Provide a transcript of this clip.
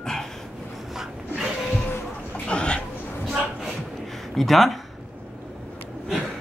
You done?